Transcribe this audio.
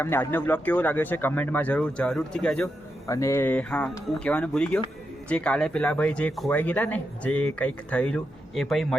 તમને આજનો બ્લોગ કેવો લાગ્યો છે કમેન્ટમાં જરૂરથી કહેજો. અને હા, હું કહેવાનું ભૂલી ગયો, જે કાલે પેલા ભાઈ જે ખોવાઈ ગયેલા ને, જે કંઈક થયેલું, એ ભાઈ.